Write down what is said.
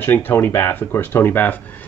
Mentioning Tony Bath. Of course, Tony Bath